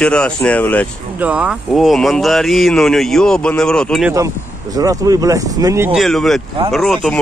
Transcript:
Вчерашняя, блядь. Да. О, мандарины у нее, ебаный в рот. У нее там жратвы, блядь, на неделю, блядь, роту.